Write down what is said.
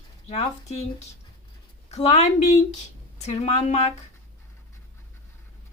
Rafting, climbing, tırmanmak.